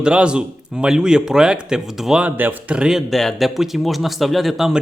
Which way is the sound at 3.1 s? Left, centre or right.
Centre.